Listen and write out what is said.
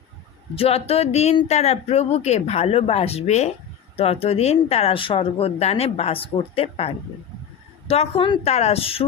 যতদিন তারা প্রভুকে ভালোবাসবে ততদিন তারা স্বর্গোদ্যানে বাস করতে পারবে। তখন তারা।